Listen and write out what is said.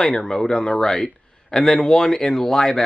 Mode on the right, and then one in live